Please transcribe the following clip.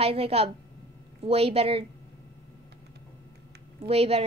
Like a way better.